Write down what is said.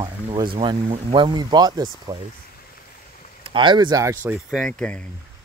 Was when we bought this place, I was actually thinking